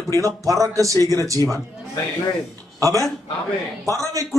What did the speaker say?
எப்படின்னா பறக்க செய்கிற ஜீவன். ஆமென். பறவை.